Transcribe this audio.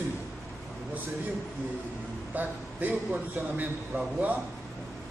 Quando você viu que tem o condicionamento para voar,